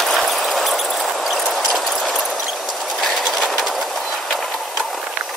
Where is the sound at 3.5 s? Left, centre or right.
Centre.